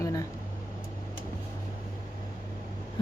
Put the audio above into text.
อยู่นะ